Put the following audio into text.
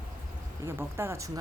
이게 먹다가 중간.